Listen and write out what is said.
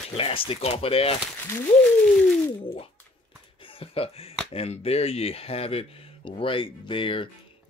plastic off of there. Woo! And there you have it right there.